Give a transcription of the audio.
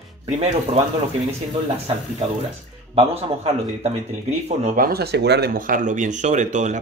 Primero probando lo que viene siendo las salpicaduras. Vamos a mojarlo directamente en el grifo, nos vamos a asegurar de mojarlo bien, sobre todo en la